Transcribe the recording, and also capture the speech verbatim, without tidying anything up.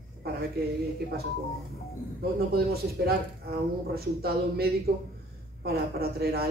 Para ver qué, qué pasa con... No, no podemos esperar a un resultado médico para, para traer a.